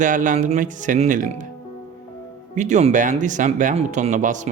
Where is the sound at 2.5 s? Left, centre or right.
Centre.